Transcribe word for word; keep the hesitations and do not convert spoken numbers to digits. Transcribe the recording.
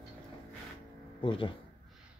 Burada.